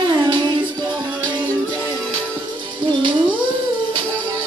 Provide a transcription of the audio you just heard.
Ooh.